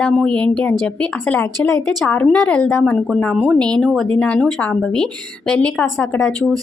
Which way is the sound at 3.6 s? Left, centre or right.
Centre.